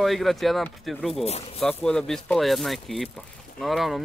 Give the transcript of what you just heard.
Igrati jedan protiv drugog, tako da bi ispala jedna ekipa. Naravno,